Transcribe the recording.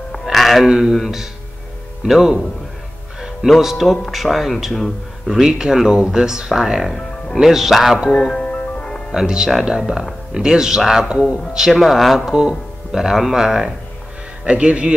And no, no, stop trying to rekindle this fire. Nezvako handichada ba, ndezvako, chema hako, but I gave you.